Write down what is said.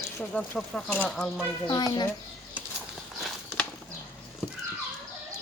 Şuradan toprak almam gerekiyor. Aynen.